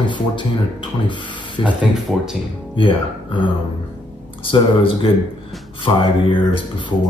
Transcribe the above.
2014 or 2015? I think 14. Yeah. So it was a good 5 years before.